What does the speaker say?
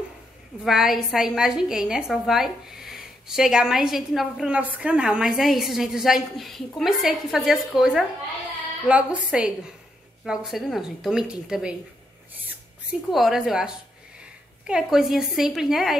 Vai sair mais ninguém, né? Só vai chegar mais gente nova pro nosso canal. Mas é isso, gente. Eu já comecei aqui a fazer as coisas logo cedo. Logo cedo não, gente. Tô mentindo também. 5 horas, eu acho. Porque é coisinha simples, né? Aí